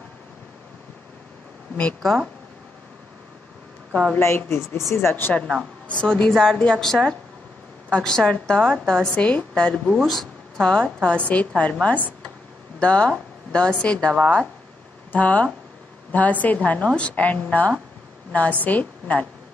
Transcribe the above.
Make a curve like this. This is Akshar Na. So these are the Akshar. Akshar Ta, Ta se tarbooj, Tha, Tha se thermos, Da, Da se dawat, Dha, Dha se dhanush and Na, Na se nal.